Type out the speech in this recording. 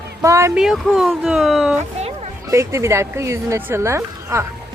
Barbie yok oldu. Bekle bir dakika, yüzünü açalım. Aa,